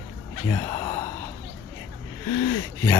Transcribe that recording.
이야. 이야.